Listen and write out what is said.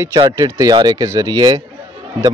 Chartered तैयारे के ज़रिए।